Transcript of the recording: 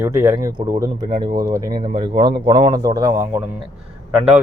விட்டு இறங்கி குடு குடுன்னு பின்னாடி போகுது. பார்த்திங்கன்னா இந்த மாதிரி குணவனத்தோடு தான் வாங்கணுங்க. ரெண்டாவது.